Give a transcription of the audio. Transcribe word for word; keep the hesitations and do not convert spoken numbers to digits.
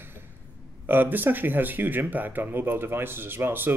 Uh, this actually has huge impact on mobile devices as well. So.